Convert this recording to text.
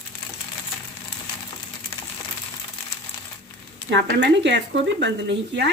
यहाँ पर मैंने गैस को भी बंद नहीं किया है।